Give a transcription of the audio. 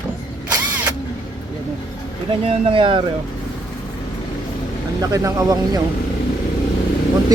Ayan, oh. Tingnan nyo yung nangyari, oh. Ang laki ng awang niya, oh. Kunti.